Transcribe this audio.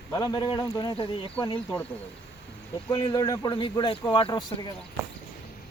బలం పెరగడంతో ఏమవుతుంది, ఎక్కువ నీళ్ళు తోడుతుంది. అది ఎక్కువ నీళ్ళు తోడినప్పుడు మీకు కూడా ఎక్కువ వాటర్ వస్తుంది కదా.